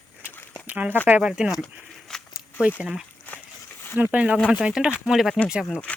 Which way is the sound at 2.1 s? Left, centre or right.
Centre.